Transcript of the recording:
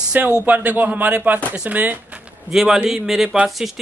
इससे ऊपर देखो हमारे पास इसमें ये वाली मेरे पास 60।